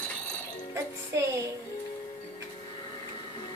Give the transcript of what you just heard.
Let's see.